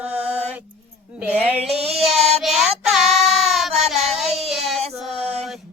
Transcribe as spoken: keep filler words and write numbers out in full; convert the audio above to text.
ಬೆಳ್ಳಿಯ ಬೆತ್ತ ಬಲಗೈಯ ಸೋಯ್.